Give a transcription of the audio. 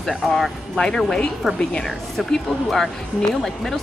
That are lighter weight for beginners. So people who are new, like middle